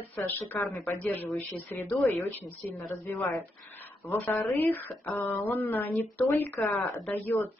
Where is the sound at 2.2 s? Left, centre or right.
Left.